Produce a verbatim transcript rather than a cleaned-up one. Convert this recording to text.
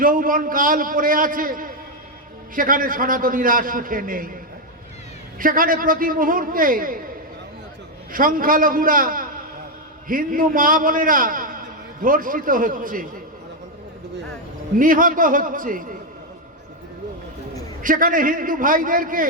যৌবন কাল পড়ে আছে, সেখানে সনাতনীরা সুখে নেই। সেখানে প্রতি মুহূর্তে সংখ্যালঘুরা, হিন্দু মা বোনেরা ধর্ষিত হচ্ছে, নিহত হচ্ছে। সেখানে হিন্দু ভাইদেরকে।